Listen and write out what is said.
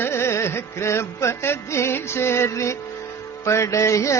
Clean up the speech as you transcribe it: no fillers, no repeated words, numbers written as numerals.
சக்கரபதி சரி படைய.